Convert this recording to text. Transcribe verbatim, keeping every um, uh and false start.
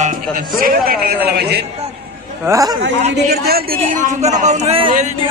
एकदम जोरदार टाळ्या झाला पाहिजे. एडिटिंग करते ते चुका पाहून.